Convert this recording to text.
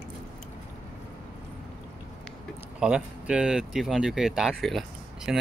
好的，这地方就可以打水了。现在。